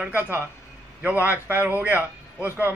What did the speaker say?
लड़का था जो वहाँ एक्सपायर हो गया, उसको।